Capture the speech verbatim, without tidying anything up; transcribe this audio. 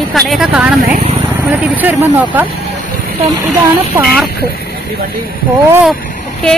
ഈ കടയൊക്കെ കാണുന്നേ. നമ്മൾ തിരിച്ചു വരുമ്പോൾ നോക്കാം. അപ്പം ഇതാണ് പാർക്ക്. ഓ ഓക്കെ.